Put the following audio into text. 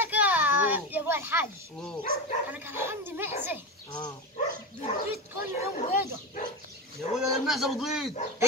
يا أبو الحاج، أنا كان عندي معزة بتبيض كل يوم بيضة. يا ابويا المعزه بتبيض.